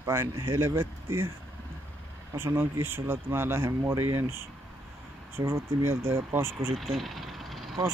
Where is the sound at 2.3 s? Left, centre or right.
Centre.